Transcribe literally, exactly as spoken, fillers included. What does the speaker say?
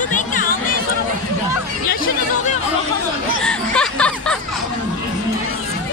Bekle, anlayın sonra. Yaşınız oluyor mu bakalım.